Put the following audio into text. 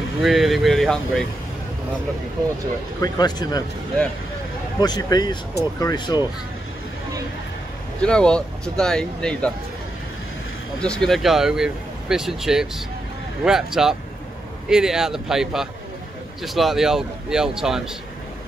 Really, really hungry, and I'm looking forward to it. Quick question then. Yeah. Mushy peas or curry sauce? Do you know what? Today, neither. I'm just going to go with fish and chips, wrapped up, eat it out of the paper, just like the old times.